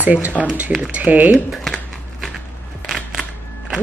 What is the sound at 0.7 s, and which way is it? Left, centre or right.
Speech, centre.